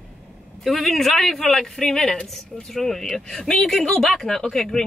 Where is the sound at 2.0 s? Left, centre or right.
Left.